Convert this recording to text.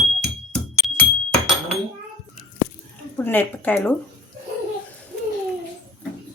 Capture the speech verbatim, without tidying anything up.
ఇప్పుడు మిరపకాయలు.